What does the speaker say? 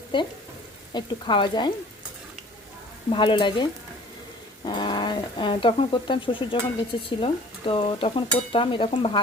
একটু খাওয়া যায়, ভালো লাগে। আর তখন করতাম, শ্বশুর যখন বেঁচে ছিল তো তখন করতাম এরকম।